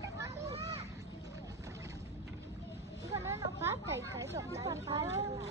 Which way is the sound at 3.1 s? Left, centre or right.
Centre.